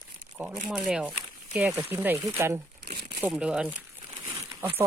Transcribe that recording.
เกาะลงมาแล้ว แก่ก็กินได้คือกัน ต้มเดี๋ยวอัน เอาซ